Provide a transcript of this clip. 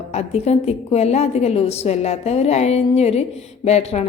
അധികം തിക്കുമല്ല, അധികം ലൂസും അല്ലാത്ത ഒരു അഴിഞ്ഞൊരു ബാറ്ററാണ്.